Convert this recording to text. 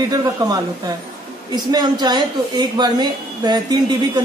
Litre का कमाल होता है। इसमें हम चाहें तो एक बार में 3 टीवी।